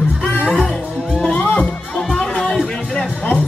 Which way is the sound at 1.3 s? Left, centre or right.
Left.